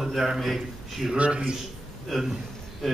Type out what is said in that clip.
Daarmee chirurgisch een